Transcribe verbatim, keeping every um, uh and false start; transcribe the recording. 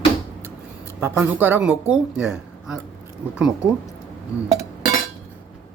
밥 한 숟가락 먹고, 예, 아, 이렇게 먹고, 음.